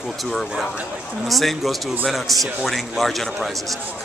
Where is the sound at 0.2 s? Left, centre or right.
Centre.